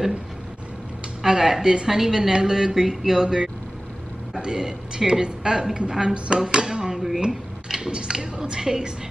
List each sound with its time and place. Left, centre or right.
1.2 s a woman's voice: centre
6.1 s speech: right
6.5 s dishes: right
7.2 s speech: right